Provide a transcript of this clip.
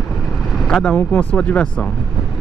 Cada um com a sua diversão.